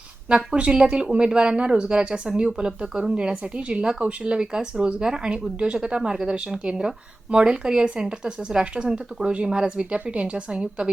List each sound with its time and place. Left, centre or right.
0.3 s speech: centre